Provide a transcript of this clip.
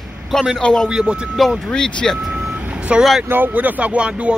Coming our way, but it don't reach yet. So right now, we just are going to do